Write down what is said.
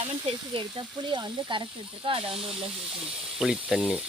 Lemon சைஸுக்கு எடுத்த புளியை வந்து கரைச்சி வச்சிருக்கோம், அதை வந்து உள்ள சேர்க்கணும். புளி தண்ணி.